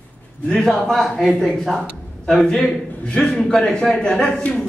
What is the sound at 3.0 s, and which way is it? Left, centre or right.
A man's voice, centre.